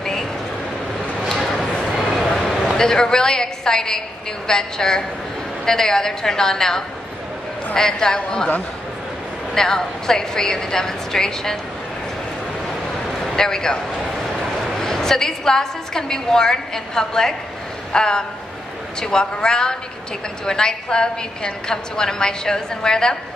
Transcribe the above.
Me. This is a really exciting new venture. There they are, they're turned on now. And I will now play for you the demonstration. There we go. So these glasses can be worn in public to walk around. You can take them to a nightclub. You can come to one of my shows and wear them.